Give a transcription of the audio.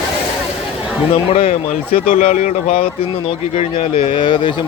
ഇനി നമ്മുടെ മത്സ്യത്തൊഴിലാളികളുടെ ഭാഗത്ത് നിന്ന് നോക്കിക്കഴിഞ്ഞാൽ ഏകദേശം